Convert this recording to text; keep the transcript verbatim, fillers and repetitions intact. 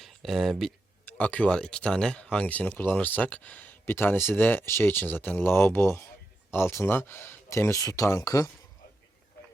Ee, bir akü var iki tane. Hangisini kullanırsak. Bir tanesi de şey için zaten lavabo altına temiz su tankı.